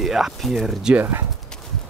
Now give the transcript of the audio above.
Ja pierdzielę.